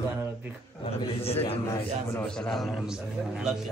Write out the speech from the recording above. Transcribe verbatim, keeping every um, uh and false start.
ربك. رب العزة عما يصفون وسلام على المرسلين.